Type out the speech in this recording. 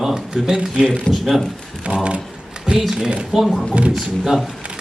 그 맨 뒤에 보시면 페이지에 후원 광고도 있으니까.